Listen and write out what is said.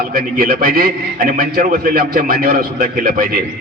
पालकांनी केलं पाहिजे आणि मंचावर बसलेल्या आमच्या मान्यवरांना सुद्धा केलं पाहिजे.